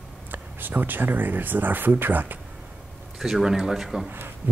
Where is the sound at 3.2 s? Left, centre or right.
Centre.